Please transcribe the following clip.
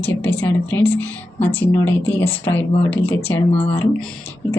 చెప్పేశాడు ఫ్రెండ్స్. మా చిన్నోడైతే ఇక స్ప్రైట్ బాటిల్ తెచ్చాడు మా వారు. ఇక.